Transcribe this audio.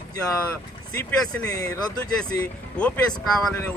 సిపిఎస్ని రద్దు చేసి ఓపీఎస్ కావాలని.